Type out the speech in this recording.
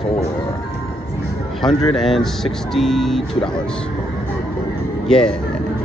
$162. Yeah.